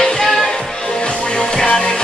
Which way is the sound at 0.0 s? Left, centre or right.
Centre.